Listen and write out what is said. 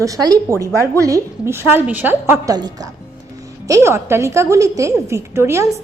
বিত্তশালী পরিবারগুলির বিশাল বিশাল অট্টালিকা। এই অট্টালিকাগুলিতে ভিক্টোরিয়ানস।